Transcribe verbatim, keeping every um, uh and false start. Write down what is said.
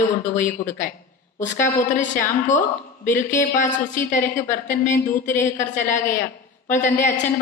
കൊണ്ടുപോയി കൊടുക്കാൻ. ഉസ്കാ പുത്ര ശ്യാം കോ ബിൽ കെ പാസ് ഉസി തരഹ് ബർത്തൻ മേ ദൂത് രഹ്കർ ചലാ ഗയാ. അപ്പോൾ തന്റെ അച്ഛൻ.